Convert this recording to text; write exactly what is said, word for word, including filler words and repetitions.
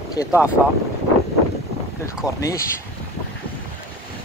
إضافة للكورنيش.